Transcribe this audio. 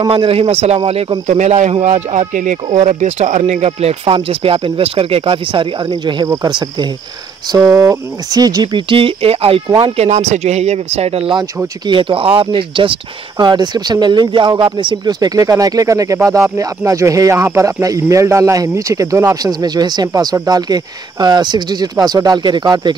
रहीम, अस्सलाम वालेकुम। तो मैं लाया हूँ आज आपके लिए एक और best earning platform जिस पे आप इन्वेस्ट करके काफ़ी सारी अर्निंग जो है वो कर सकते हैं। सो CGPT AI quant के नाम से जो है ये वेबसाइट लॉन्च हो चुकी है। तो आपने जस्ट डिस्क्रिप्शन में लिंक दिया होगा, आपने सिंपली उस पर क्लिक करना है। क्लिक करने के बाद आपने अपना जो है यहाँ पर अपना ईमेल डालना है। नीचे के दोनों ऑप्शन में जो है सेम पासवर्ड डाल के 6 डिजिट पासवर्ड डाल के रिकॉर्ड पे।